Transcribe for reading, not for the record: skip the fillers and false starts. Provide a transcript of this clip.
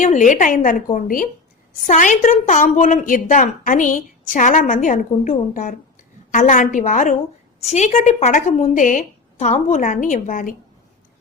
Late అయిందనుకోండి, సాయంత్రం తాంబూలం ఇద్దాం అని చాలామంది అనుకుంటూ ఉంటారు. అలాంటి వారు చీకటి పడకముందే తాంబూలాన్ని ఇవ్వాలి.